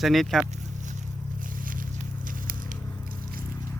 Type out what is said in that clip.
ชนิดครับ